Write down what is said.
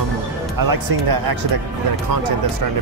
I like seeing that actually the content that's starting to